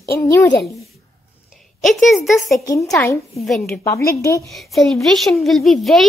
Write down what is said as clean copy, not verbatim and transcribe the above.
In New Delhi. It is the second time when Republic Day celebration will be very